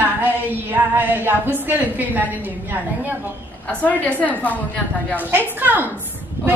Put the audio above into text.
Ayi abuskele nkai na ne miana. Ɛnyɛ hɔ. Asɔre deɛ sɛ mfa ho ne atade a wohyɛ. It counts.